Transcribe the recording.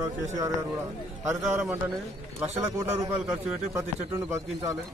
కేసీఆర్ గారు కూడా హరితహారం అంటేనే లక్షల కోట్ల రూపాయలు ఖర్చు పెట్టి ప్రతి చెట్టును బతికించాలి.